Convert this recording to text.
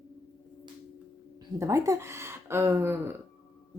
Давайте.